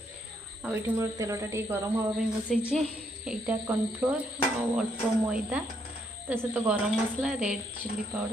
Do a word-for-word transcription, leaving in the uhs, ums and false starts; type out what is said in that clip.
ଆଉ ଏଇଠି ମୋର ତେଲଟା ଟିକେ ଗରମ ହେବା ପାଇଁ ବସେଇଛି। ଏଇଟା କର୍ଣ୍ଣଫ୍ଲୋର୍ ଆଉ ଅଳ୍ପ ମଇଦା, ତା ସହିତ ଗରମ ମସଲା, red chilli powder.